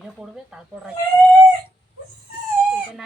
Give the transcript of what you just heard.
পড়বে, তারপর রাখতে। এটা।